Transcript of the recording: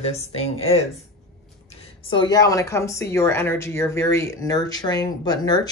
This thing is. So yeah, when it comes to your energy, you're very nurturing, but